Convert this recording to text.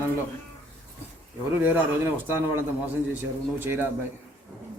ఎవరు లేరు ఆ రోజున వస్తాను వాళ్ళంతా మోసం చేశారు, నువ్వు చేయరా అబ్బాయి.